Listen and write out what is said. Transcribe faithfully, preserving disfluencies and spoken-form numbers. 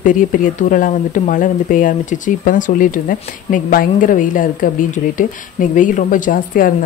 பெரிய பெரிய தூரெல்லாம் வந்துட்டு மழை வந்து பெய்ய ஆரம்பிச்சிச்சு. இப்போ தான் சொல்லிட்டு இருந்தேன் இன்றைக்கி பயங்கர வெயிலாக இருக்குது அப்படின்னு சொல்லிட்டு. இன்றைக்கி வெயில் ரொம்ப ஜாஸ்தியாக இருந்ததுனால.